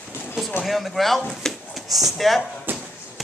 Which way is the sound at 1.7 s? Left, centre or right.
Centre.